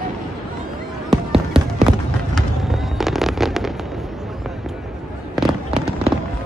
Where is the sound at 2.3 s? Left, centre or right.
Centre.